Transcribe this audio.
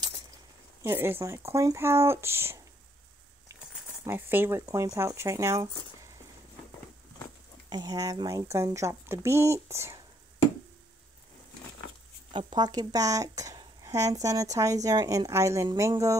Here is my coin pouch. My favorite coin pouch right now. I have my Gun Drop the Beat, a PocketBac, hand sanitizer, and Island Mango.